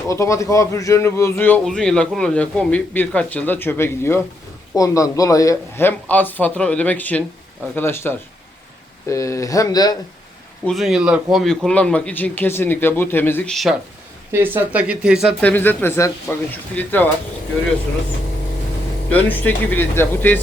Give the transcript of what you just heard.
Otomatik hava pürjörünü bozuyor. Uzun yıllar kullanacak kombi birkaç yılda çöpe gidiyor. Ondan dolayı hem az fatura ödemek için arkadaşlar hem de uzun yıllar kombi kullanmak için kesinlikle bu temizlik şart. Tesisattaki tesisat temizletmesen, bakın şu filtre var, görüyorsunuz. Dönüşteki filtre bu tesis.